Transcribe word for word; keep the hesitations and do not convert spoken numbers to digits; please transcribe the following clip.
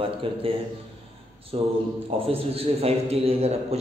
बात करते हैं। So office three sixty five के लिए अगर आपको।